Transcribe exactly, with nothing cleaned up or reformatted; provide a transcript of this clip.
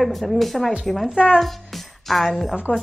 Better we make some ice cream and sell. And of course,